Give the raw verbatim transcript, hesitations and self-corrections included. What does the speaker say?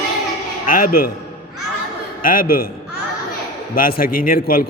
আব আব। বা সাকিনের কল।